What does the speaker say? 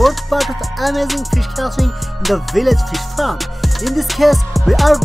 Fourth part of amazing fish catching in the village fish farm. In this case, we are